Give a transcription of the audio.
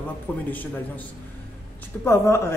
Avoir promis des choses d'alliance. Tu peux pas avoir.